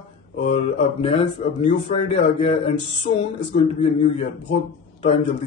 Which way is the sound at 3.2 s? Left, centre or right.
Centre.